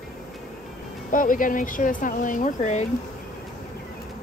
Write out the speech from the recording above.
But we gotta make sure that's not laying worker egg.